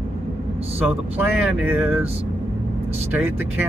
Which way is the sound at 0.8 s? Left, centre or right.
Centre.